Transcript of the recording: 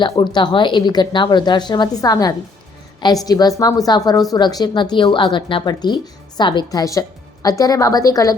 ઉડતા હોય એવી ઘટના વડોદરા શહેરમાંથી સામે આવી. એસટી બસમાં મુસાફરો સુરક્ષિત નથી એવું આ ઘટના પરથી સાબિત થાય છે. અત્યારે બાબતે કલેક્ટર.